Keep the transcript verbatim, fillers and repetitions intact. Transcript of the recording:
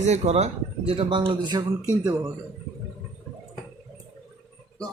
করা, যেটা বাংলাদেশে এখন কিনতে পাওয়া যায়। তো।